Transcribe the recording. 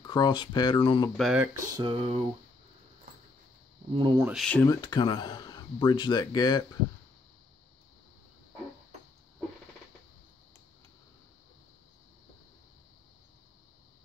Cross pattern on the back, so I'm going to want to shim it to kind of bridge that gap.